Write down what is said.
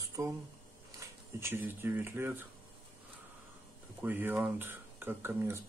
И через 9 лет такой гигант, как Каменец.